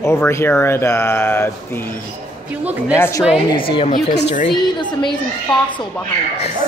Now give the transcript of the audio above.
Over here at the If you look Natural Museum of History, you can see this amazing fossil behind us.